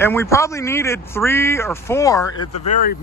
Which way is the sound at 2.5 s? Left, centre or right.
Left.